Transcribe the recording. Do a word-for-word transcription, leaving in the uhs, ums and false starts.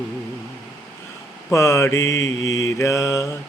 പാടീരാ.